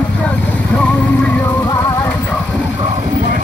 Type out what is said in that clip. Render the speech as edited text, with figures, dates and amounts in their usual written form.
Just don't realize.